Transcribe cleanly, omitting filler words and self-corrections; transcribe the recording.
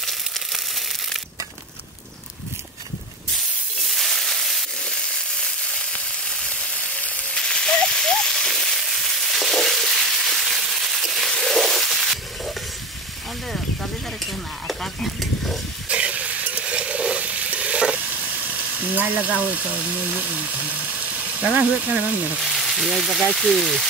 ᱚᱸᱰᱮ ᱛᱟᱞᱮ ᱫᱟᱨᱮ ᱠᱚ ᱦᱮᱱᱟᱜᱼᱟ, ᱟᱠᱟ ᱠᱚ᱾ ᱯᱮᱸᱭᱟᱡᱽ ᱞᱟᱜᱟᱣ ᱦᱩᱭᱩᱜ ᱛᱟᱢᱟ, ᱧᱩ ᱦᱩᱭᱩᱜ ᱠᱟᱱ ᱫᱚ᱾ ᱪᱟᱞᱟᱣ ᱦᱩᱭᱩᱜ ᱠᱟᱱᱟ, ᱵᱟᱢ ᱧᱮᱞ? ᱯᱮᱸᱭᱟᱡᱽ ᱞᱟᱜᱟᱣ ᱪᱤ?